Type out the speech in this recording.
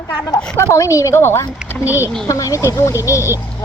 ก็พอไม่มีมันก็บอกว่า นี่ทำไมไม่ติดนู่นติดนี่อีก